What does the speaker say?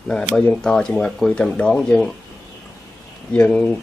ហ្នឹងហើយបើយើងតជាមួយអាគុយតែម្ដងយើង។